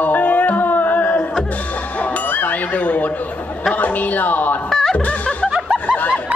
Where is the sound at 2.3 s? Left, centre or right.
Left.